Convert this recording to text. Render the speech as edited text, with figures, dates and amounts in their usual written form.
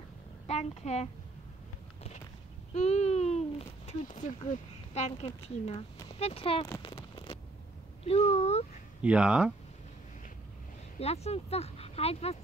Danke. Tut so gut. Danke, Tina. Bitte. Luke? Ja? Lass uns doch halt was.